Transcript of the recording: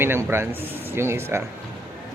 Ng branch, yung isa.